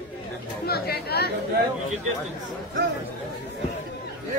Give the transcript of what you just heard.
Come on, Jack. Use your distance.